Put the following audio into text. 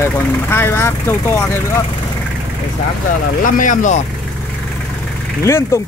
Còn hai bác trâu to kia nữa. Sáng giờ là 5 em rồi. Liên tục.